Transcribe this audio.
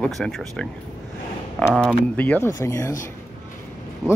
Looks interesting. The other thing is, look.